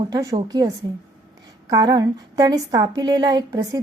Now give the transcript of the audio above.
मोठा शौकी असे, कारण त्याने स्थापिलेला एक प्रसिद्ध.